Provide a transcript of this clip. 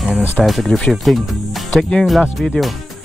Yan ang style sa grip shifting. Check nyo yung last video.